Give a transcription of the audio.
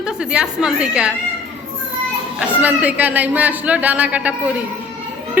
আসমান থেকে নাইমা আসলো ডানা কাটা পরি।